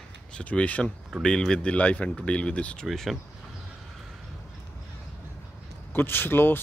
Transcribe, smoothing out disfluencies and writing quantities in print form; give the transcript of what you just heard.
Situation, to deal with the life and to deal with the situation. कुछ लोग।